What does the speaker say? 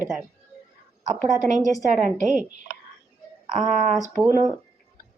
అప్పుడు అతను ఏం చేస్తాడంటే ఆ స్పూను.